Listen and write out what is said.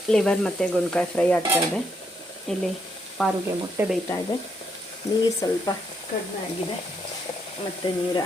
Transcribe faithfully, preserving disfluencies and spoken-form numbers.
Liver ಮತ್ತು ಗುಂಡ್ಕಾಯಿ fry ಆಗ್ತಾಯಿದೆ. ಇಲ್ಲಿ ಪಾರುಗೆ ಮೊಟ್ಟೆ ಬೇಯ್ತಾ ಇದೆ. ನೀರು ಸ್ವಲ್ಪ ಕಡಿಮೆ ಆಗಿದೆ, ಮತ್ತು ನೀರು.